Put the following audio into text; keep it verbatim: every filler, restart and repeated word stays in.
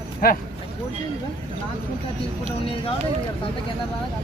నాకు తిరుగుకుంటా ఉండేది కాబట్టి ఇది సంతకి.